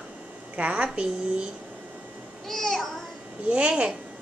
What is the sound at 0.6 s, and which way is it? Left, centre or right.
Speech, right.